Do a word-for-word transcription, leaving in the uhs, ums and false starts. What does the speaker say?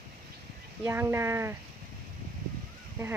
ยางนา นะคะ